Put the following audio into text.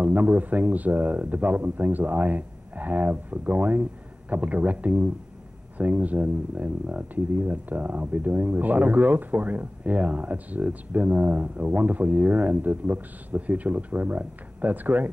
A number of things, development things that I have going, a couple directing things in TV that I'll be doing this year. A lot of growth for you. Yeah, it's been a wonderful year, and the future looks very bright. That's great.